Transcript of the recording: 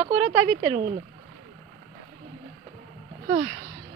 桜食べてるの。はあ。